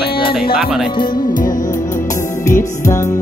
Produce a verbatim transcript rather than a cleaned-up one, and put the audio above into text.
Này, bây giờ đẩy bát vào đây. Biết rằng.